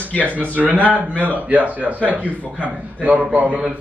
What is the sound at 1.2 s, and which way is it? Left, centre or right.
A man's voice, right.